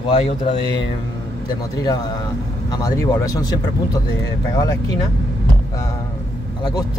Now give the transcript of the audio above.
Hay otra de Motril a Madrid, volver. Son siempre puntos de pegar a la esquina, a la costa.